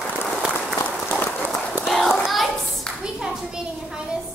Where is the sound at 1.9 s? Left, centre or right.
Centre.